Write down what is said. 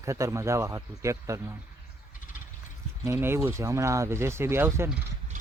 ખેતરમાં જવા હતું ટ્રેક્ટરના. ને એમાં એવું છે, હમણાં જેસીબી આવશે ને.